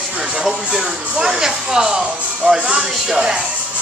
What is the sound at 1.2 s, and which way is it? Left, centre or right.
Speech, centre.